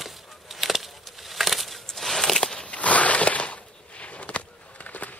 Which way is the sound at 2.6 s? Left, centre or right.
Left.